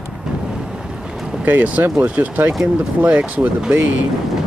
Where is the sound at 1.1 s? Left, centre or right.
Centre.